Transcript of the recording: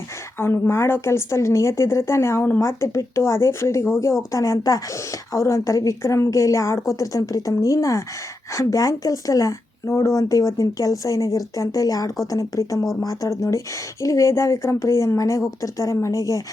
ಅವ್ನಿಗೆ ಮಾಡೋ ಕೆಲಸದಲ್ಲಿ ನಿಯತ್ತಿದ್ರೆ ತಾನೇ ಅವನು ಮತ್ತೆ ಬಿಟ್ಟು ಅದೇ ಫೀಲ್ಡಿಗೆ ಹೋಗೇ ಹೋಗ್ತಾನೆ ಅಂತ ಅವರು ಅಂತಾರೆ. ವಿಕ್ರಮ್ಗೆ ಇಲ್ಲಿ ಆಡ್ಕೋತಿರ್ತಾನೆ ಪ್ರೀತಮ್, ನೀನಾ ಬ್ಯಾಂಕ್ ಕೆಲಸದಲ್ಲ ನೋಡು ಅಂತ ಇವತ್ತು ನಿನ್ನ ಕೆಲಸ ಏನಾಗಿರುತ್ತೆ ಅಂತ ಇಲ್ಲಿ ಆಡ್ಕೋತಾನೆ ಪ್ರೀತಮ್ ಅವ್ರು ಮಾತಾಡೋದು ನೋಡಿ. ಇಲ್ಲಿ ವೇದ ವಿಕ್ರಮ್ ಮನೆಗೆ ಹೋಗ್ತಿರ್ತಾರೆ. ಮನೆಗೆ.